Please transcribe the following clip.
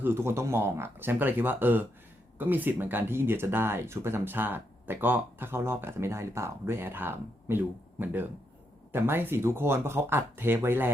คือทุกคนต้องมองอะแชมป์ก็เลยคิดว่าเออ ก็มีสิทธิ์เหมือนกันที่อินเดียจะได้ชุดประจำชาติ แต่ก็ถ้าเข้ารอบก็อาจจะไม่ได้หรือเปล่าด้วย airtime ไม่รู้เหมือนเดิม แต่ไม่สิทุกคนเพราะเขาอัดเทปไว้แล้ว